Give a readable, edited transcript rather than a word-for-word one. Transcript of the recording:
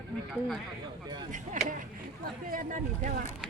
คืออันนั้นนี่ใช่ปะ